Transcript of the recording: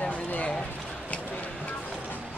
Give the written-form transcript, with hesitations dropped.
Over there.